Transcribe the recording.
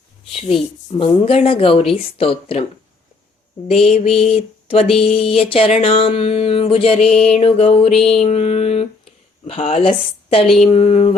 Shri Mangalagauri Stotram. Devi ತ್ವದೀಯಚರಣಾಂಬುಜರೇಣುಗೌರೀಂ ಭಾಲಸ್ಥಳೀಂ.